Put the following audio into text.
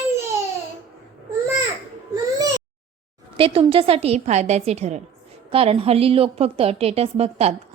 ते तुमच्यासाठी फायद्याचे ठरेल, कारण हल्ली लोक फक्त स्टेटस बघतात.